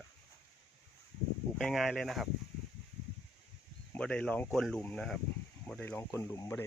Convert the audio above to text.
ปลูกง่ายๆเลยนะครับ บ่ได้ล้องก้นหลุมนะครับบ่ได้ล้องก้นหลุมบ่ได้